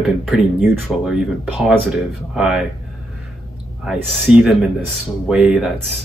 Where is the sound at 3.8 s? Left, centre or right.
Centre.